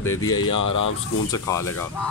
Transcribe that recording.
दे दिया, यहाँ आराम सुकून से खा लेगा।